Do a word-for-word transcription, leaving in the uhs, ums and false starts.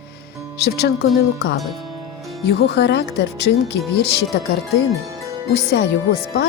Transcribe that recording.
Шевченко не лукавив. Його характер, вчинки, вірші та картини, уся його спадщина.